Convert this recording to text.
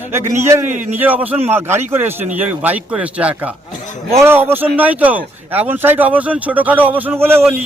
নিজের নিজের অবসর গাড়ি করে এসছে, নিজের বাইক করে এসছে একা। বড় অবসর নয় তো, এমন সাইড অবসর, ছোটোখাটো অবসর বলে ও।